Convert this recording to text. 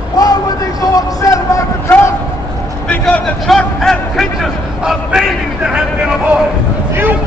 Why were they so upset about the truck? Because the truck had pictures of babies that had been aborted. You